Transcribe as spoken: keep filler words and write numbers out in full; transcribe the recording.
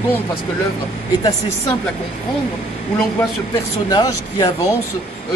Parce que l'œuvre est assez simple à comprendre, où l'on voit ce personnage qui avance.